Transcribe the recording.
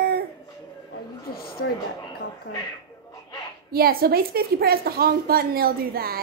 Oh, you destroyed that cop car. Yeah, so basically if you press the honk button, they'll do that.